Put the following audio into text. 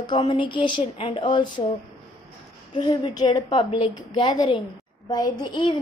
Communication and also prohibited public gathering. By the evening,